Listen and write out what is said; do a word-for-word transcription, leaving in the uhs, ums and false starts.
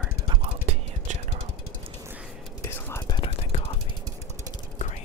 Well, tea in general is a lot better than coffee. Green.